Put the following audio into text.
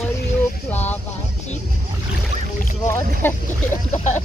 Morju plava kit, mu z vode gleda.